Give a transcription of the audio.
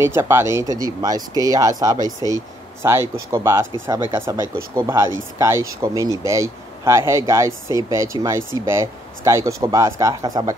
Aparenta demais que sabe sei sai coscobasque sabe casabai coscobali sky scomeni bay hi hey guys say bet my c sky coscobasca.